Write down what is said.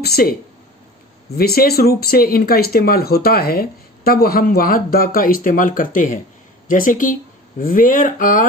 से, विशेष रूप से इनका इस्तेमाल होता है, तब हम वहां द का इस्तेमाल करते हैं। जैसे कि वेयर are